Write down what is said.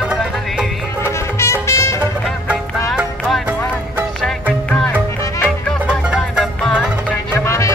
Every night, find right, shake it night, because my dynamite change your mind.